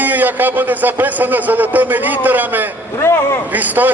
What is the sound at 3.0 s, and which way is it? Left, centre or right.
Speech, left.